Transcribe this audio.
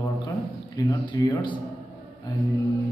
Worker, cleaner, 3 years, and.